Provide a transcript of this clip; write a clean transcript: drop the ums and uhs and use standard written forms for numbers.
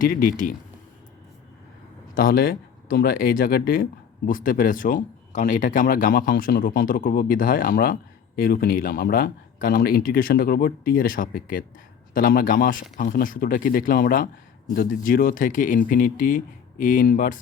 DT. তাহলে তোমরা এই জায়গাটি বুঝতে পেরেছো, কারণ এটাকে আমরা গামা ফাংশন রূপান্তর করব বিধায় আমরা এই রূপে নিলাম আমরা, কারণ আমরা ইন্টিগ্রেশনটা করব টি এর সাপেক্ষে। তাহলে আমরা গামা ফাংশনের সূত্রটা কি দেখলাম আমরা? যদি 0 থেকে ইনফিনিটি ই ইনভার্স।